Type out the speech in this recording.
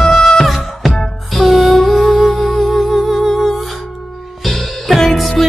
Ooh, nights.